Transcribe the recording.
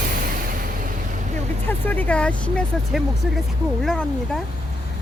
근데 여기 차 소리가 심해서 제 목소리가 자꾸 올라갑니다.